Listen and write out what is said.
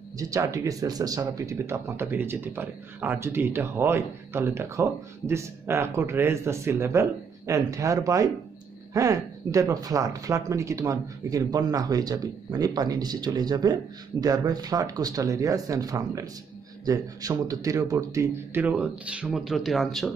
যে 4 degree Celsius সারা পৃথিবীর তাপমাত্রা বেড়ে যেতে পারে। আর যদি এটা হয়, তাহলে দেখো, this could raise the sea level and thereby, হ্যাঁ, thereby flood. Flood মানে কি? তোমার এখানে বন্যা হয়ে যাবে, মানে পানি নিচে চলে যাবে। Thereby flood coastal areas and farmlands, যে সমুদ্র তীরবর্তী সমুদ্র তীরাঞ্চল।